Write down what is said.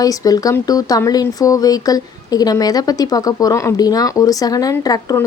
Guys, welcome to Tamil Info Vehicle. இன்றைக்கி நம்ம எதை பற்றி பார்க்க போகிறோம் அப்படின்னா, ஒரு second hand tractor ஒன்று.